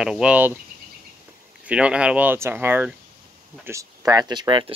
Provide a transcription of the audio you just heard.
How to weld. If you don't know how to weld, it's not hard. Just practice, practice.